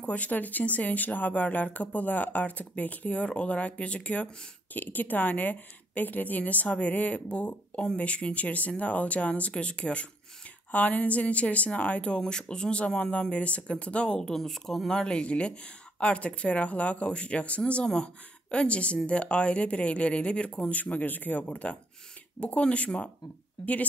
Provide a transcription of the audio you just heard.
Koçlar için sevinçli haberler kapıda artık bekliyor olarak gözüküyor ki iki tane beklediğiniz haberi bu 15 gün içerisinde alacağınız gözüküyor. Hanenizin içerisine ay doğmuş, uzun zamandan beri sıkıntıda olduğunuz konularla ilgili artık ferahlığa kavuşacaksınız ama öncesinde aile bireyleriyle bir konuşma gözüküyor burada. Bu konuşma birisi